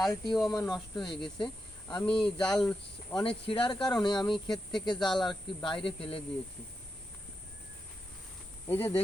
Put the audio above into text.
জালটিও আমার নষ্ট হয়ে গেছে। আমি জাল অনেক ছিঁড়ার কারণে আমি ক্ষেত থেকে জাল আর কি বাইরে ফেলে দিয়েছি। এই যে।